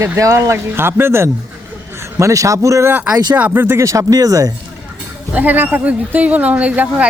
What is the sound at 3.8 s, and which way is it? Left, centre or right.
Speech, right.